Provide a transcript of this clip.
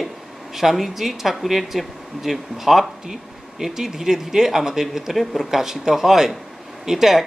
স্বামীজি ঠাকুরের যে ভাবটি, এটি ধীরে ধীরে আমাদের ভেতরে প্রকাশিত হয়। এটা।